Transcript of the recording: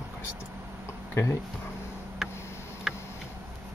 Questo, ok.